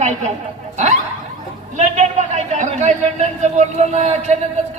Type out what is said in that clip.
बघायचं. हा? लंडन बघायचं आहे. अरे काय लंडनचं बोललो ना अचानकच.